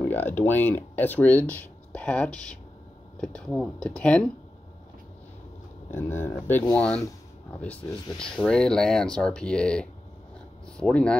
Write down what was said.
We got D'Wayne Eskridge patch to 10. And then our big one, obviously, is the Trey Lance RPA. 49